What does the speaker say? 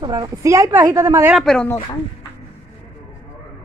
Sobraron. Sí hay pajitas de madera, pero no dan.